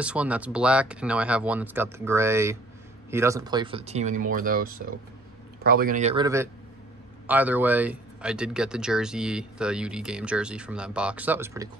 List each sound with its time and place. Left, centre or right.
0.0 s a man's voice: centre